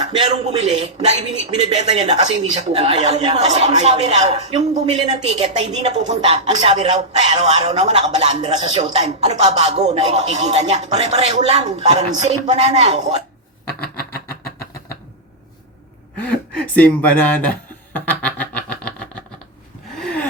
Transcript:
Merong bumili na binibenta niya na kasi hindi siya pupunta. Ayaw niya. Ayaw Kasi ang sabi niya. raw, yung bumili ng ticket na hindi na pupunta, ang sabi raw, ay araw-araw naman nakabalandra sa Showtime. Ano pa bago na ipakikita niya? Pare-pareho lang, parang same banana. Same banana.